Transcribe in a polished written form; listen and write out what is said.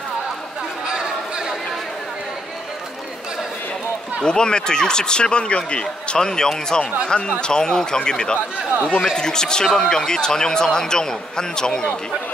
5번 매트 67번 경기 전영성 한정우 경기입니다. 5번 매트 67번 경기 전영성 한정우 경기.